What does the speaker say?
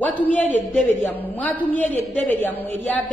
Watumye eryo eddebe lyammwe, mwatumye eryo eddebe lyammwe erya.